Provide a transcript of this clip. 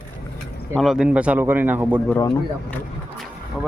હાલો દિનભાઈ, ચાલુ કરી નાખો બોટ ભરવાનું.